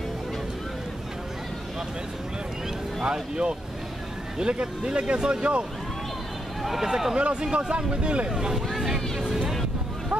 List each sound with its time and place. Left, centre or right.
3.0 s speech: right
6.6 s speech: centre
7.2 s speech: right
8.3 s speech: right
8.5 s speech: centre
9.2 s vehicle: centre